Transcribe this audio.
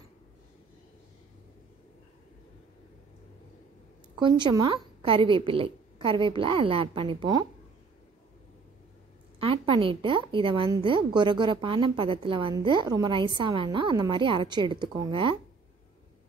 கொஞ்சமாக கருவேப்பிலை அதில் ஆட் பண்ணிப்போம். ஆட் பண்ணிவிட்டு இதை வந்து கொரகொரப்பான பதத்தில் வந்து ரொம்ப நைஸாக வேணால் அந்த மாதிரி அரைச்சி எடுத்துக்கோங்க.